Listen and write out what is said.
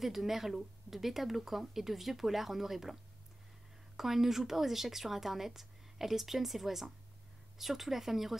De merlots, de bêta-bloquants et de vieux polars en noir et blanc. Quand elle ne joue pas aux échecs sur Internet, elle espionne ses voisins. Surtout la famille.